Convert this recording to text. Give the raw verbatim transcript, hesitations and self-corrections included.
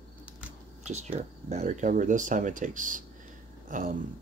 Just your battery cover. This time it takes um,